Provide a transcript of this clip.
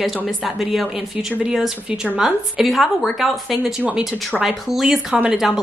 Guys don't miss that video and future videos for future months. If you have a workout thing that you want me to try, please comment it down below.